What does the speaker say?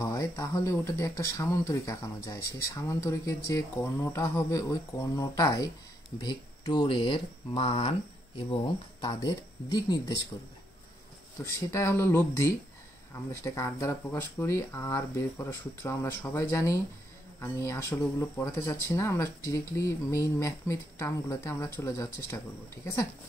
হয় তাহলে ওটা দিয়ে একটা সামান্তরিক আঁকানো যায়। সেই সামান্তরিকের যে কর্ণটা হবে ওই কর্ণটাই ভেক্টরের মান এবং তাদের দিক নির্দেশ করবে। তো সেটা হলো লব্ধি, আমরা সেটাকে আর দ্বারা প্রকাশ করি। আর বের করার সূত্র আমরা সবাই জানি, আমি আসলে ওগুলো পড়াতে চাচ্ছি না, আমরা directly main mathematic টার্মগুলোতে আমরা চলে যাওয়ার চেষ্টা করব, ঠিক আছে?